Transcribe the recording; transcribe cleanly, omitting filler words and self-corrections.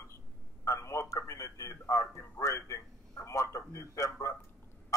And more communities are embracing the month of December.